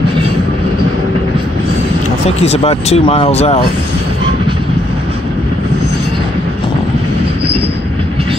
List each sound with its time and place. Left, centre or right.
2.4 s speech: left